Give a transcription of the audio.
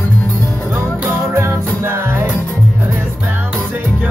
Don't go around tonight, and it's bound to take your.